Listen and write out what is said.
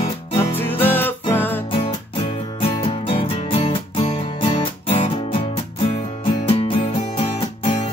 Up to the front.